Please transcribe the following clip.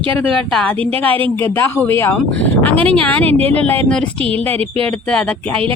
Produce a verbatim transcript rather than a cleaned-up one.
കേട്ടോ, അതിന്റെ കാര്യം ഗതാ ഹുവയാവും. അങ്ങനെ ഞാൻ എന്റെ കയ്യിലുള്ളായിരുന്ന ഒരു സ്റ്റീലിന്റെ അരിപ്പയെടുത്ത് അതൊക്കെ അതിലെ.